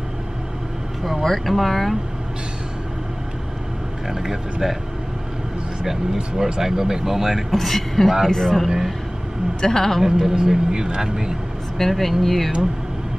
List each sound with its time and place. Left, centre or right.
1.2 s speech: centre
4.1 s speech: centre
6.1 s a man's voice: centre
7.5 s a man's voice: centre
8.6 s speech: centre
9.6 s a man's voice: centre
10.0 s a man's voice: centre
11.9 s speech: centre